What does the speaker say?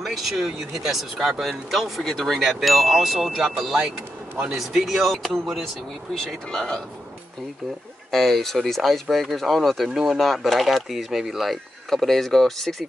Make sure you hit that subscribe button. Don't forget to ring that bell. Also, drop a like on this video. Tune with us, and we appreciate the love. You good? Hey, so these icebreakers, I don't know if they're new or not, but I got these maybe like a couple days ago.